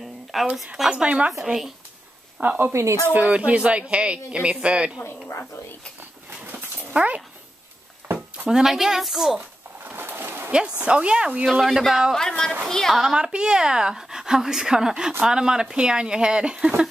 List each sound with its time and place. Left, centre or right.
0.3 s speech: centre
0.8 s speech: centre
1.4 s speech: centre
2.4 s speech: right
2.7 s speech: right
3.1 s speech: right
6.4 s dog: right
8.5 s speech: centre
9.8 s a sound: right
10.8 s speech: centre
11.6 s a man's voice: centre
12.2 s a woman's voice: centre
12.9 s speech: centre